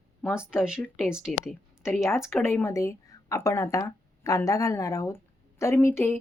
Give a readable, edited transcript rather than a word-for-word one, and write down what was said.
मस्त अशी टेस्ट येते. तर याच कढईमध्ये आपण आता कांदा घालणार आहोत. तर मी ते.